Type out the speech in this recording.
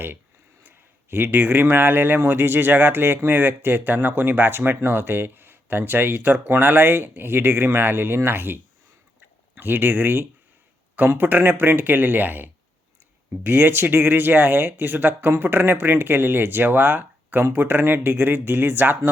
ही degree मिळालेले मोदीजी जगातले एकमेव व्यक्ती आहेत. त्यांना कोणी बॅचमेट नव्हते, त्यांच्या इतर कोणालाही ही डिग्री मिळालेली नाही. ही डिग्री कम्प्युटरने प्रिंट केलेली आहे. BAची डिग्री जी आहे तीसुद्धा कम्प्युटरने प्रिंट केलेली आहे. जेव्हा कम्प्युटरने डिग्री दिली जात.